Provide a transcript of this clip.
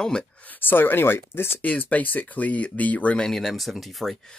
Helmet. So anyway, this is basically the Romanian M73.